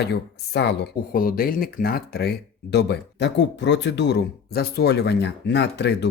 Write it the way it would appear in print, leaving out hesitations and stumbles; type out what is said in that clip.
Сало у холодильник на 3 доби. Таку процедуру засолювання на 3 доби.